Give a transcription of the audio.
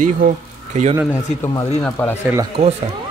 Dijo que yo no necesito madrina para hacer las cosas.